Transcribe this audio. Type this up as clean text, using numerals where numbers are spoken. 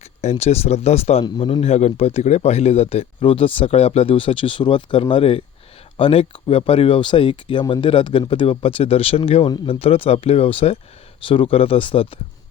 यांचे श्रद्धास्थान म्हणून ह्या गणपतीकडे पाहिले जाते. रोजच सकाळी आपल्या दिवसाची सुरुवात करणारे अनेक व्यापारी व्यावसायिक या मंदिरात गणपती बाप्पाचे दर्शन घेऊन नंतरच आपले व्यवसाय सुरू करत असतात.